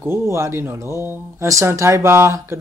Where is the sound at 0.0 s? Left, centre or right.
Right.